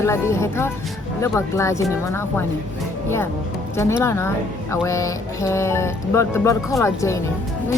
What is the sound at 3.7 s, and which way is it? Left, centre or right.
Speech, centre.